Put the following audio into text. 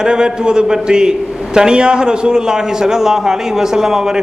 நிறைவேற்றுவது பற்றி தனியாக ரசூலுல்லாஹி ஸல்லல்லாஹு அலைஹி வஸல்லம் அவர்கள்.